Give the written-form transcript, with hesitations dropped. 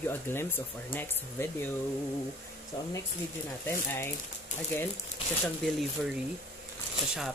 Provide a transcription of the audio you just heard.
You a glimpse of our next video. So, ang next video natin ay, again, isa siyang delivery sa Shopee.